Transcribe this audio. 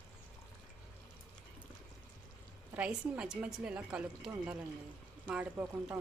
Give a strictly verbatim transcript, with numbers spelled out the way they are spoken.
రైస్ని మధ్య మధ్యలో ఇలా కలుపుతూ ఉండాలండి, మాడిపోకుండా.